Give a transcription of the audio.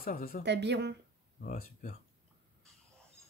Ça, c'est ça? T'as Biron. Ouais, super.